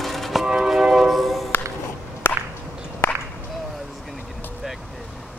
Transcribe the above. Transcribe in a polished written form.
Oh, this is gonna get infected.